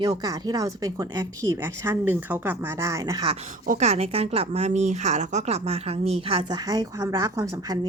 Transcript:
มีโอกาสที่เราจะเป็นคน active action ดึงเขากลับมาได้นะคะ โอกาสในการกลับมามีค่ะ แล้วก็กลับมาครั้งนี้ค่ะ จะให้ความรักความสัมพันธ์